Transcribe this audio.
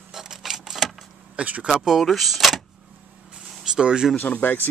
Extra cup holders. Storage units on the back seat.